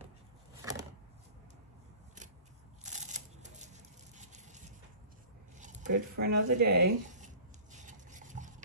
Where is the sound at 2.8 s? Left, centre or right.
Centre.